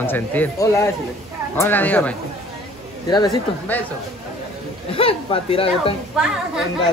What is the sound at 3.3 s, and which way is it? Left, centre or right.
Speech, centre.